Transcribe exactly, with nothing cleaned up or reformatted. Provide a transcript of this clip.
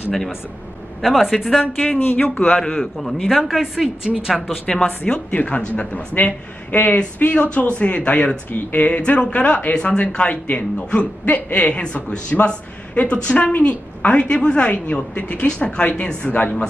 じになります。まあ切断系によくあるこのに段階スイッチにちゃんとしてますよっていう感じになってますね。えー、スピード調整ダイヤル付き、えー、ゼロからさんぜん回転の分で、えー、変速します。えっと、ちなみに相手部材によって適した回転数があります。